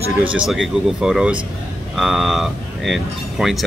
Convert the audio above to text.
Do is just look at Google Photos and point to